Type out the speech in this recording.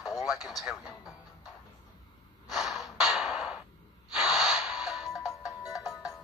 All I can tell you.